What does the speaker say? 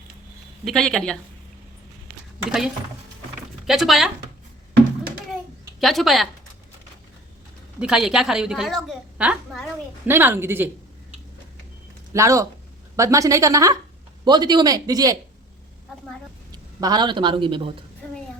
दिखाइए क्या लिया, दिखाइए क्या छुपाया, क्या छुपाया, दिखाइए क्या खा रही हो, दिखाइए। मारोगे? हाँ? मारोगे? नहीं मारूंगी, दीजिए। लाड़ो, बदमाशी नहीं करना, हाँ बोल देती हूँ मैं, दीजिए। अब मारो। बाहर आओ, नहीं तो मारूंगी मैं बहुत। फिर मैं।